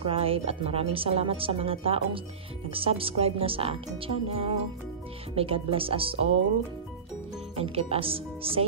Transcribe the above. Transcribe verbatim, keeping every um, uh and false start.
At maraming salamat sa mga taong nag-subscribe na sa aking channel. May God bless us all and keep us safe.